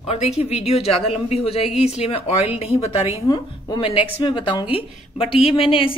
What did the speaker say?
और देखिए वीडियो ज़्यादा लंबी हो जाएगी इसलिए मैं ऑयल नहीं बता रही हूँ, वो मैं नेक्स्ट में बताऊंगी। बट ये मैंने ऐसे